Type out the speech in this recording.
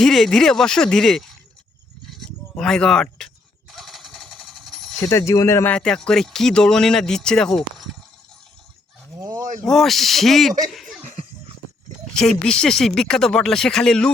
ধীরে ধীরে বসো, ধীরে। ও মাই গড, সেটা জীবনের মায়া ত্যাগ করে কি দৌড়নি না দিচ্ছে দেখো। ও শিট, সেই বিশ্বের সেই বিখ্যাত বটলা, সে খালি।